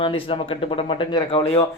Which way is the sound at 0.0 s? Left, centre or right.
Left.